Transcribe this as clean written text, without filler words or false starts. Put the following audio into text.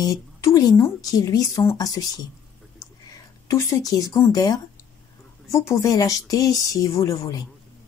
Et tous les noms qui lui sont associés. Tout ce qui est secondaire, vous pouvez l'acheter si vous le voulez.